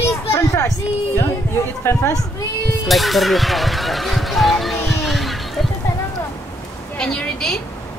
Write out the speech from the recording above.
French fries. You eat French fries? It's like curly fries. Can you read it?